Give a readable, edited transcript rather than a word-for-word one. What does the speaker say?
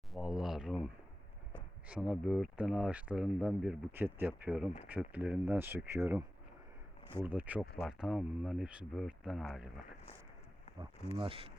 Vallahi Rum. Sana böğürtlen ağaçlarından bir buket yapıyorum. Köklerinden söküyorum. Burada çok var, tamam mı? Bunların hepsi böğürtlen ağacı bak. Bak bunlar.